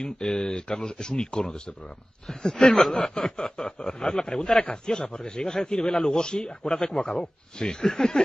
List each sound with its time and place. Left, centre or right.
0.2 s a man's voice: centre